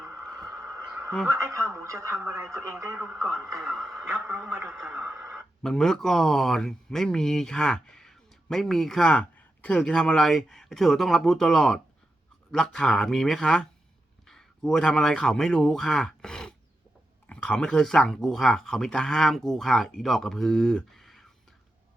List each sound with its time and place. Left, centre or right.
0.4 s a sound: right
1.3 s a man's voice: right
3.6 s speech: centre
3.9 s a man's voice: right
5.3 s speech: centre